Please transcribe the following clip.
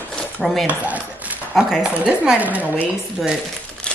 Romanticize it. Okay, so this might have been a waste, but.